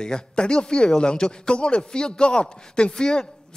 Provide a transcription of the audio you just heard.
嘅。但係呢個 fear 有兩種，究竟我哋 fear God 定 fear？